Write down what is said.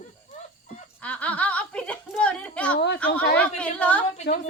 เอาปิดด้วยดิ โอ้สงสัย เอาเหม็นเหรอ สง